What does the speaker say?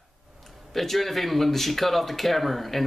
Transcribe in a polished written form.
Bet you anything when she cut off the camera and